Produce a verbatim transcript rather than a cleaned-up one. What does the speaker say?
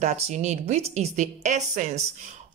That you need, which is the essence.